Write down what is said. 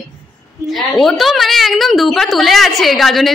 ও তো মানে একদম দুপা তুলে আছে গাজনের।